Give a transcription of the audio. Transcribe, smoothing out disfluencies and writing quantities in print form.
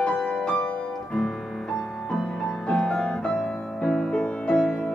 (no speech)